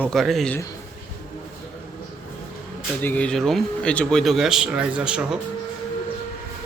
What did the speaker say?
সহকারে। এই যে এদিকে এই যে রুম, এই যে বৈধ গ্যাস রাইজার সহ।